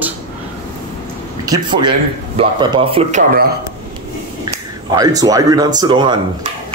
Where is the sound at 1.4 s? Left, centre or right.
Centre.